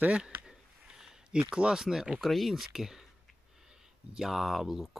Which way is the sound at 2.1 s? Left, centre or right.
Centre.